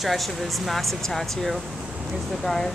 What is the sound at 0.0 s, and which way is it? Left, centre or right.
Speech, centre.